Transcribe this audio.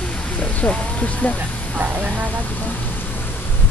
Ils sont encore tous là. Bah, il y en a là devant.